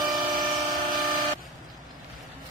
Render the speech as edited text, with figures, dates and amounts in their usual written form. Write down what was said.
(no speech)